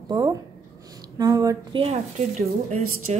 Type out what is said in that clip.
Now what we have to do is just